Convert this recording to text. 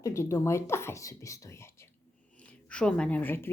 Тоді думаю, та хай собі стоять. Що в мене вже квіти?